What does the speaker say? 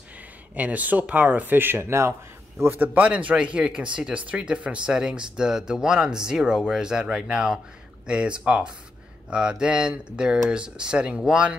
And it's so power efficient. Now, with the buttons right here, you can see there's three different settings. The one on zero, where is that right now, is off. Then there's setting 1.